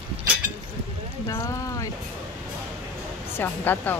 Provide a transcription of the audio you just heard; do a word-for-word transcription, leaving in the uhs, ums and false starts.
Да. Все, готово.